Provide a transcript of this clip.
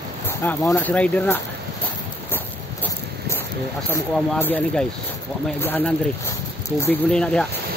Ah, mao na si rider na. So asa mo ko mo agi ani guys? Wa may agianan diri. Tubig mo na diha.